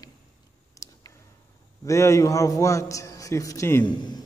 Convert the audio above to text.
There you have what? 15.